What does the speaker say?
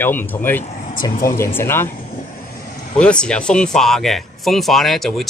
有唔同嘅情況形成啦。好多時就風化嘅，風化咧就會。